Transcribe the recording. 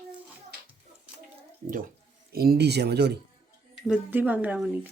જો, ઇન્ડી છે એમાં, જોડી. બધી બાંગરાઓની.